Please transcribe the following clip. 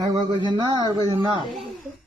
একবার কইছেন না, আর কইছেন না।